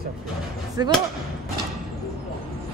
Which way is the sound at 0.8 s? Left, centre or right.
Centre.